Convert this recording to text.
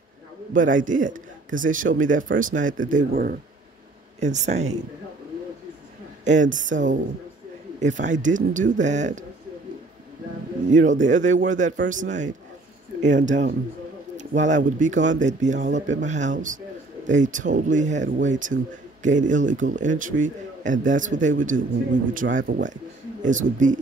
But I did, because they showed me that first night that they were insane. And so if I didn't do that, there they were that first night. And while I would be gone, they'd be all up in my house. They totally had a way to gain illegal entry, and that's what they would do when we would drive away, is would be